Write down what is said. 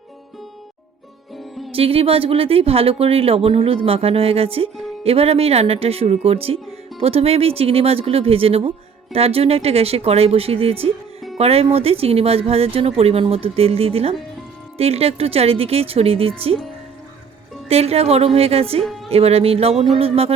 চিংড়ি মাছগুলোতেই ভালো করে লবণ হলুদ মাখানো হয়ে গেছে। এবার আমি রান্নাটা শুরু করছি। প্রথমে আমি চিংড়ি মাছগুলো ভেজে নেব। তার জন্য একটা গ্যাসে কড়াই বসিয়ে দিয়েছি। কড়াইয়ের মধ্যে চিংড়ি মাছ ভাজার জন্য পরিমাণ মতো তেল দিয়ে দিলাম। তেলটা একটু চারিদিকেই ছড়িয়ে দিচ্ছি। তেলটা গরম হয়ে গেছে। এবার আমি লবণ হলুদ মাখানো।